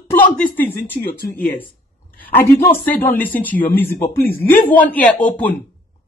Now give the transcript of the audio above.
Plug these things into your two ears. I did not say don't listen to your music, but please leave one ear open.